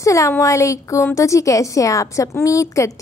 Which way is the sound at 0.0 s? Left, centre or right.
Left.